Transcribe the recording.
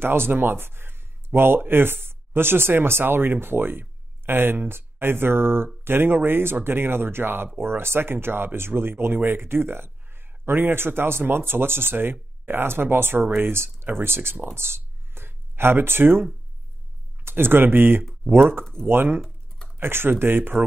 1,000 a month. Well, if let's just say I'm a salaried employee and either getting a raise or getting another job or a second job is really the only way I could do that. Earning an extra 1,000 a month. So let's just say I ask my boss for a raise every 6 months. Habit two is going to be work one extra day per